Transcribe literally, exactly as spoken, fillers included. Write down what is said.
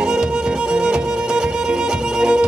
(no speech)